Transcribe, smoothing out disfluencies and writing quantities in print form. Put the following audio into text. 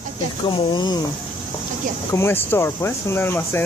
Es como un store, pues, un almacén.